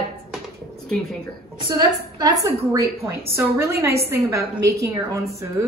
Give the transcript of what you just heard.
It's game changer. So that's a great point. So a really nice thing about making your own food.